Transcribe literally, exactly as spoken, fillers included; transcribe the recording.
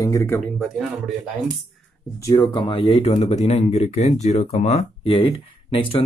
எங்கே இருக்குது அப்படின்னு பார்த்தீங்கன்னா நம்முடைய lines zero comma eight வந்து பார்த்தீங்கன்னா இங்கே இருக்குது, zero comma eight. Next வந்து.